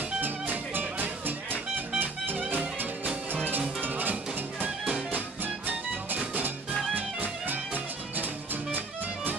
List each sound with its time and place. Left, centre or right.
0.2 s music: right
4.6 s music: right
5.1 s music: right